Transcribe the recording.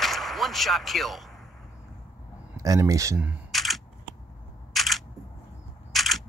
One shot kill. Animation.